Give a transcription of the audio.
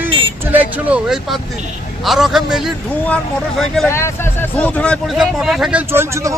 চলে এসেছিল এই পাত দিয়ে, আর ওখানে মেলি ঢু আর মোটর সাইকেল দুধ নয় পড়েছে, মোটর সাইকেল চলছে তখন।